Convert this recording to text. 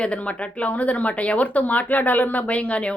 లేదనమాట. అట్లా ఉన్నదనమాట. ఎవరితో మాట్లాడాలన్నా భయంగానే.